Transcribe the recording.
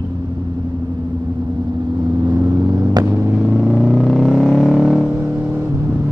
(no speech)